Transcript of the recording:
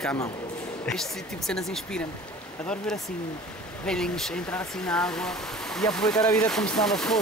À mão. Este tipo de cenas inspira-me. Adoro ver assim velhinhos a entrar assim na água e a aproveitar a vida como se nada fosse.